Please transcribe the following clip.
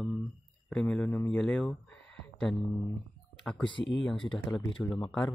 Primulina Yellow dan Agusii yang sudah terlebih dulu mekar.